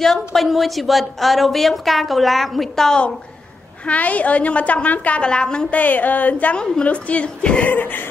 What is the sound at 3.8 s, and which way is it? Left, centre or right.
A man's voice, left.